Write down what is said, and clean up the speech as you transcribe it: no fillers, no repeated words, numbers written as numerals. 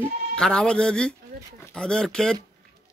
Qaraabadeedii, adeerkeed.